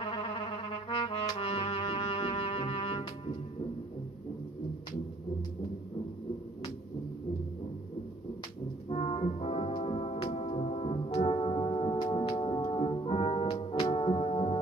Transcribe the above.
(no speech)